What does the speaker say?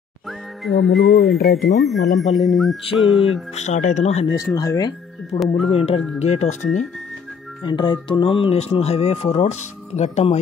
ఇక ములుగు ఎంటర్ అవుతున్నాం. మల్లంపల్లి నుంచి స్టార్ట్ అవుతున్నాం నేషనల్ హైవే. ఇప్పుడు ములుగు ఎంటర్ గేట్ వస్తుంది, ఎంటర్ అవుతున్నాం. National highway 4 roads ఘట్టం.